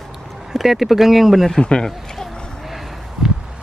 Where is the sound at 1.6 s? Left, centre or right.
Left.